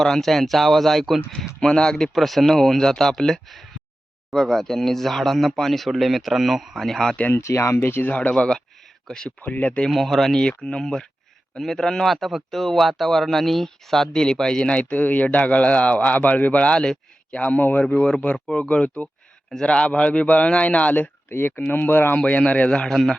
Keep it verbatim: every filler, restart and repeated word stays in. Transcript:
पोरांचा यांचा आवाज ऐकून मन अगदी प्रसन्न होऊन जातं आपलं. बघा, त्यांनी झाडांना पाणी सोडले मित्रांनो. आणि हा त्यांची आंब्याची झाडं बघा कशी फुलल्यात आहे मोहरानी, एक नंबर. पण मित्रांनो, आता फक्त वातावरणाने साथ दिली पाहिजे, नाही तर हे ढगाळ आभाळ बिबाळ आलं की हा मोहर बिवर भरपूर गळतो. जर आभाळ बिबाळ नाही ना आलं तर एक नंबर आंबा येणार या झाडांना.